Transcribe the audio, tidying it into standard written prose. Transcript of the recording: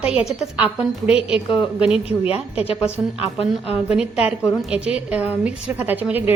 आता याच्यातच आपण पुढे एक गणित घेऊया. त्याच्यापासून आपण गणित तयार करून याचे मिक्स्ड खताचे म्हणजे.